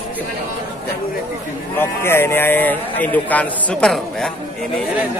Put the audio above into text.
Oke, ini indukan super ya. Ini.